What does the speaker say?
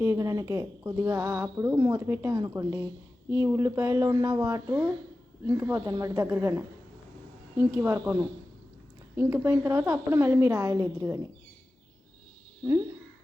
వేగడానికే కొద్దిగా అప్పుడు మూత పెట్టామనుకోండి, ఈ ఉల్లిపాయల్లో ఉన్న వాటరు ఇంకిపోద్ది అనమాట దగ్గరగానే ఇంకి వరకును. ఇంకిపోయిన తర్వాత అప్పుడు మళ్ళీ మీరు ఆయిల్ ఎదురు కానీ.